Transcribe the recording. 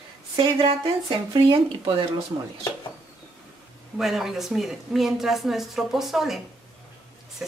Se hidraten, se enfríen y poderlos moler. Bueno amigos, miren, mientras nuestro pozole se